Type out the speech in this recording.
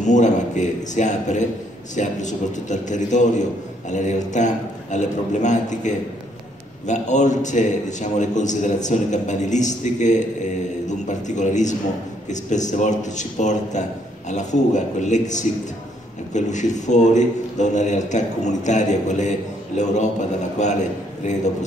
Mura, ma che si apre soprattutto al territorio, alla realtà, alle problematiche, va oltre, diciamo, le considerazioni campanilistiche di un particolarismo che spesse volte ci porta alla fuga, a quell'exit, a quell'uscir fuori da una realtà comunitaria qual è l'Europa, dalla quale credo